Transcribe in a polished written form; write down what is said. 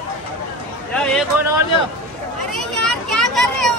एक और दो। अरे यार क्या कर रहे हो?